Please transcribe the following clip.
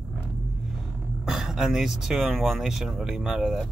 And these 2 and 1, they shouldn't really matter. They're